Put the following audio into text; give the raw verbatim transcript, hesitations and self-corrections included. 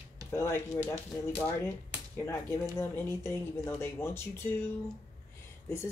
I feel like you are definitely guarded. You're not giving them anything, even though they want you to. This is